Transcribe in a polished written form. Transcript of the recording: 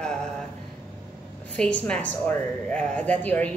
face mask or that you are